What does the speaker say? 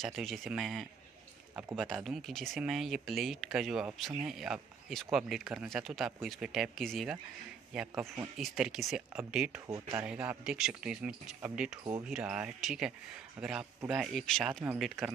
चाहते हो, जैसे मैं आपको बता दूं कि जैसे मैं ये प्लेट का जो ऑप्शन है आप इसको अपडेट करना चाहते हो तो आपको इस पर टैप कीजिएगा, ये आपका फ़ोन इस तरीके से अपडेट होता रहेगा। आप देख सकते हो इसमें अपडेट हो भी रहा है, ठीक है। अगर आप पूरा एक साथ में अपडेट करना।